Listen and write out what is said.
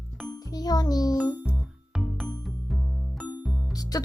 태현이. 진짜.